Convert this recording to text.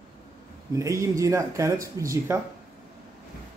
من أي مدينة كانت في بلجيكا.